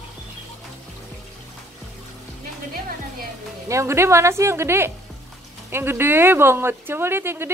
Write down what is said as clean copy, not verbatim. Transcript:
Yang gede mana nih yang gede? Yang gede mana sih yang gede? Yang gede banget. Coba lihat yang gede.